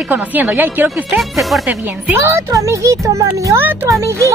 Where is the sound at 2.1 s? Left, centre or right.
Right.